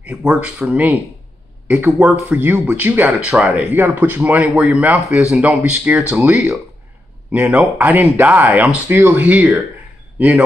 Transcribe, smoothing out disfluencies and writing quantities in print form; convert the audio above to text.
It works for me. It could work for you, but you got to try that. You got to put your money where your mouth is and don't be scared to live. I didn't die. I'm still here.